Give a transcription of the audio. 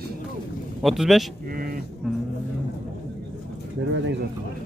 35? Бербедиңиз.